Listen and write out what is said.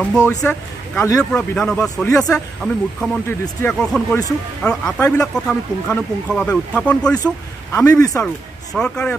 আৰম্ভ হৈছে, কালিৰে পৰা বিধানসভা চলি আছে। আমি মুখ্যমন্ত্ৰীৰ দৃষ্টি আকৰ্ষণ কৰিছোঁ আৰু আটাইবিলাক কথা আমি পুংখানুপুংখভাৱে উত্থাপন কৰিছোঁ। আমি বিচাৰোঁ চৰকাৰে।